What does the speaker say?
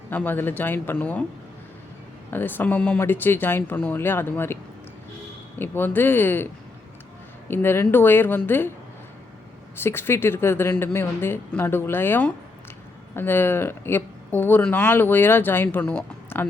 நம்ம அதில் ஜாயின் பண்ணுவோம். அது சமமாக மடித்து ஜாயின் பண்ணுவோம் இல்லையா, அது மாதிரி. இப்போ வந்து இந்த ரெண்டு ஒயர் வந்து 6 ஃபீட் இருக்கிறது ரெண்டுமே வந்து நடுவுலையும் அந்த ஒவ்வொரு 4 ஒயராக ஜாயின் பண்ணுவோம்.